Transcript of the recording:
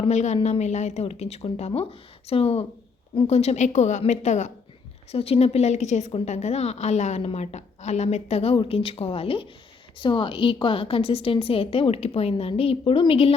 నార్మల్గా అన్నం ఎలా అయితే ఉడికించుకుంటామో, సో ఇంకొంచెం ఎక్కువగా మెత్తగా, సో చిన్నపిల్లలకి చేసుకుంటాం కదా అలా అన్నమాట, అలా మెత్తగా ఉడికించుకోవాలి. సో ఈ కన్సిస్టెన్సీ అయితే ఉడికిపోయిందండి. ఇప్పుడు మిగిలిన